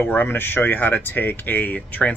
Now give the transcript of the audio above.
Where I'm going to show you how to take a